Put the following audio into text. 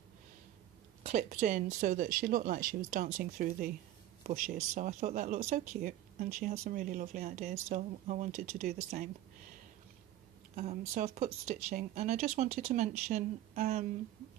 clipped in so that she looked like she was dancing through the bushes. So I thought that looked so cute, and she has some really lovely ideas, so I wanted to do the same. So I've put stitching, and I just wanted to mention